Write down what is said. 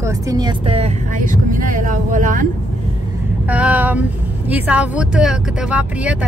Costin este aici cu mine, e la volan. I s-a avut câteva prieteni.